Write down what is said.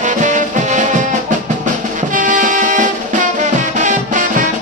(no speech)